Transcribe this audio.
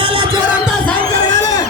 చివరంతా side జరగాలి.